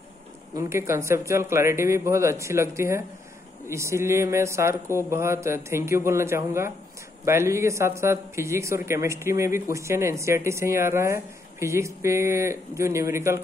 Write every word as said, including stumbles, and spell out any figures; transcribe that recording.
उनके conceptual clarity भी बहुत अच्छी लगती है, इसीलिए मैं सर को बहुत thank you बोलना चाहूँगा। बायोलॉजी के साथ साथ फिजिक्स और केमिस्ट्री में भी question N C E R T से ही आ रहा है। फिजिक्स पे जो न्यूमेरिकल।